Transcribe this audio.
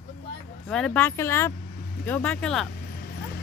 You wanna buckle up? Go buckle up.